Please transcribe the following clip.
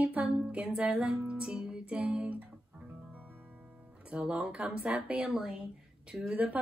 Pumpkins are left today? So along comes that family to the